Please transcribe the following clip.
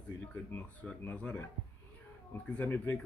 Basílica de Nossa Senhora de Nazaré. Quando quiser me ver,